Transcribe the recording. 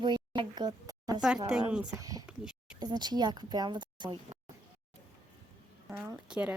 Bo ja go Na Partynicach kupiliśmy. Znaczy ja kupiłam, bo to mój. No, Kierę.